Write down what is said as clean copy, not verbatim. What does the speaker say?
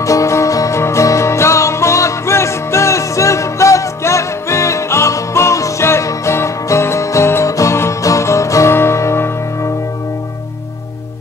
No more Christmases, let's get rid of bullshit.